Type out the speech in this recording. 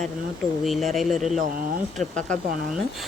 Two വീലറിൽ ഒരു long ട്രിപ്പൊക്കെ പോകണമെന്ന്.